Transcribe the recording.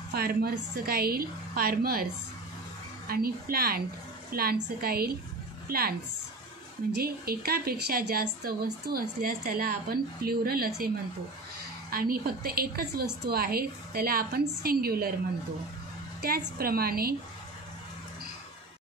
फार्मर्सचं काय येईल? फार्मर्स. आणि प्लांट, प्लांटचं काय येईल? प्लांट्स. म्हणजे एकापेक्षा जास्त वस्तू असल्यास त्याला आपण प्लुरल असे म्हणतो आणि फक्त एकच वस्तू आहे त्याला आपण सिंग्युलर म्हणतो. त्याचप्रमाणे.